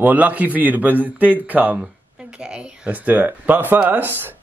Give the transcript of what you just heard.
Well, lucky for you, the presents did come. Okay. Let's do it. But first,